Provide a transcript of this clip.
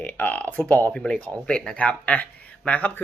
ฟุตบอลพรีเมียร์ลีกของอังกฤษนะครับอ่ะมาครับ